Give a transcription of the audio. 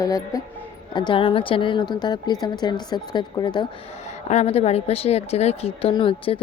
লাগবে। আর যারা আমার চ্যানেলে নতুন তারা প্লিজ আমার চ্যানেলটি সাবস্ক্রাইব করে দাও। আর আমাদের বাড়ির পাশে এক জায়গায় কীর্তন হচ্ছে, তো।